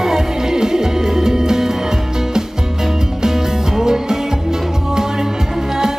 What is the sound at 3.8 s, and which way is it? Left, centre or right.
Music, centre.